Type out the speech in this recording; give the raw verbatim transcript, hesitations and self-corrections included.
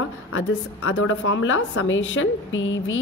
அது அதோட formula summation PV.